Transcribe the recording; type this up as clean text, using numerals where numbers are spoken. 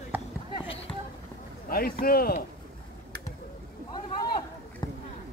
나이스.